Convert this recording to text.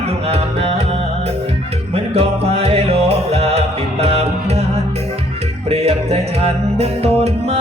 ดูงามนานเหมือนกองไฟโลกลามติดตามพลาน เปรียบใจฉันดังต้นไม้